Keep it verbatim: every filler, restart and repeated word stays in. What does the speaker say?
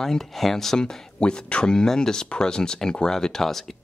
Handsome, with tremendous presence and gravitas. It